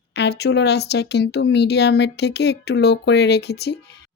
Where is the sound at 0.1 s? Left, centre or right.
Left.